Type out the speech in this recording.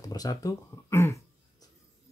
Persatu.